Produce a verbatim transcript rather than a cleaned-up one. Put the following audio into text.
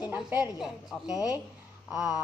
Ang period. Okay? Ah,